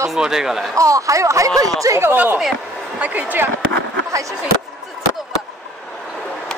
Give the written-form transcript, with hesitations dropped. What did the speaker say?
通过这个来。哦，还可以这个，我告诉你，还可以这样，它还是可以自动的。